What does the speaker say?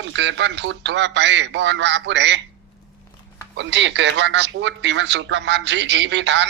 เกิดวันพุธทั่วไปบ่อนว่าผู้ใด คนที่เกิดวันพุธนี่มันสุดลำพันพิถีพิถัน